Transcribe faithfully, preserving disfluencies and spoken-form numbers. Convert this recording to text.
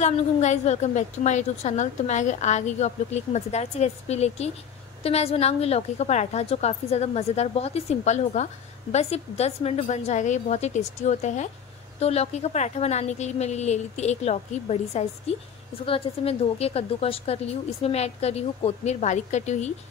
अस्सलाम guys, welcome back to my YouTube channel। तो मैं आ गई हूँ आप लोग के लिए एक मज़ेदार सी रेसिपी लेके। तो मैं आज बनाऊंगी लौकी का पराठा, जो काफ़ी ज़्यादा मज़ेदार, बहुत ही सिंपल होगा, बस ये दस मिनट बन जाएगा। ये बहुत ही टेस्टी होता है। तो लौकी का पराठा बनाने के लिए मैंने ले ली थी एक लौकी बड़ी साइज़ की। इसको तो अच्छे से मैं धो के कद्दूकश कर ली हूँ। इसमें मैं ऐड कर रही हूँ कोतमीर बारीक कटी हुई।